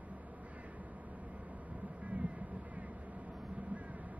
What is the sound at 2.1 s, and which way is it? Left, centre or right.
Vehicle, right.